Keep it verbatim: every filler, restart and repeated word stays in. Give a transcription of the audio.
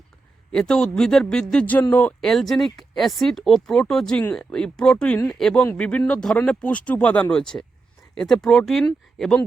এতে উদ্ভিদের বৃদ্ধির জন্য অ্যালজিনিক অ্যাসিড ও প্রোটোজিন প্রোটিন এবং বিভিন্ন ধরনের পুষ্টি উপাদান রয়েছে। এতে প্রোটিন এবং।